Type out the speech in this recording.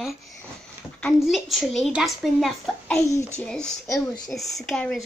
And literally, that's been there for ages. It's scary as